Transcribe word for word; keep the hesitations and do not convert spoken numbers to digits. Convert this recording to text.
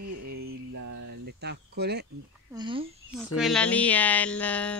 E il, le taccole. Mm-hmm. Quella lì è il...